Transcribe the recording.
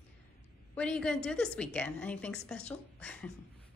What are you going to do this weekend? Anything special?